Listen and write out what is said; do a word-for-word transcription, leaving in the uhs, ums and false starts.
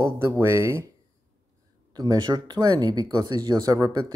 All the way to measure twenty, because it's just a repetition.